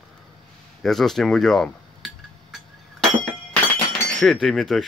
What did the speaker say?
Něco s tím udělám. Šitej mi to.